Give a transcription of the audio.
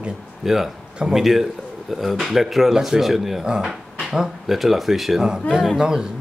Again. Yeah. Come Medial, lateral luxation, yeah. Huh? Lateral luxation. Then now is.